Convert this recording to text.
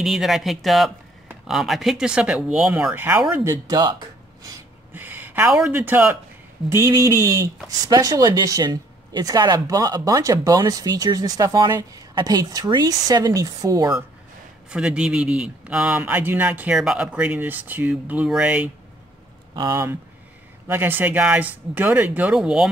That I picked up. I picked this up at Walmart. Howard the Duck. Howard the Duck DVD special edition. It's got a bunch of bonus features and stuff on it. I paid $3.74 for the DVD. I do not care about upgrading this to Blu-ray. Like I said, guys, go to Walmart.